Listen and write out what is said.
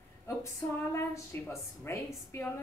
Uppsala. She was race biologist.